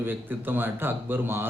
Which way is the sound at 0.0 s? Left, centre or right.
Right.